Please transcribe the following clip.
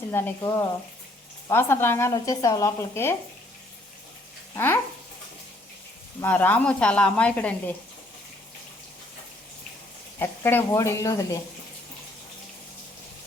వచ్చిందా నీకు? వాసన రాగానే వచ్చేసావు లోపలికి. ఆ? మా రాము చాలా అమాయకుడండి, ఎక్కడే బోడి ఇల్లు వదిలి.